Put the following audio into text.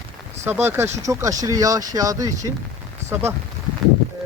Sabaha karşı çok aşırı yağış yağdığı için sabah.